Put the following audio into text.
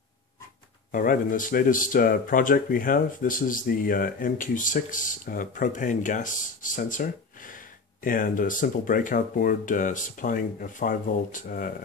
All right, in this latest project we have, this is the MQ6 propane gas sensor and a simple breakout board supplying a 5-volt